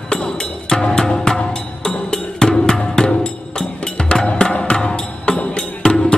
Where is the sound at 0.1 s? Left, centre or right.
Left.